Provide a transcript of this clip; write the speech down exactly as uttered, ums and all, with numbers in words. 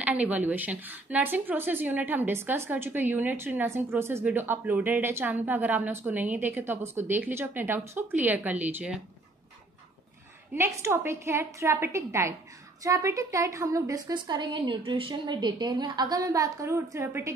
And evaluation. Nursing process unit हम discuss कर चुके हैं, unit three nursing process video uploaded है चैनल पर, अगर आपने उसको नहीं देखे तो आप उसको देख लीजिए, अपने डाउट्स को क्लियर कर लीजिए। नेक्स्ट टॉपिक है therapeutic diet. Therapeutic diet हम लोग डिस्कस करेंगे न्यूट्रिशन में डिटेल में। अगर मैं बात करूँ थेरेपेटिक।